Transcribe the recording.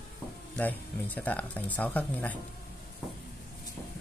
Đây, mình sẽ tạo thành 6 khắc như này.